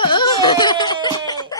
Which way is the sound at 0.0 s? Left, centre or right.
Centre.